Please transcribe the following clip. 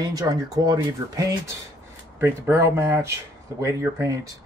On your quality of your paint, paint the barrel match, the weight of your paint.